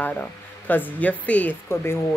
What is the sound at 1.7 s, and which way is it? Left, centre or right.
Speech, left.